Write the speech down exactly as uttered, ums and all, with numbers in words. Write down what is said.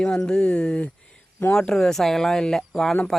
வந்து மோட்ரு விவசாயம்லாம் இல்லை, வானம்.